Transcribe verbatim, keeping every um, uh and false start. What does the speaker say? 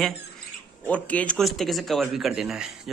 है और केज को इस तरीके से कवर भी कर देना है।